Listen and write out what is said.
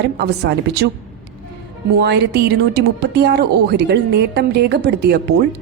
അവസാനിപ്പിച്ചു. 3236 ഓഹരികൾ നേട്ടം രേഖപ്പെടുത്തിയപ്പോൾ.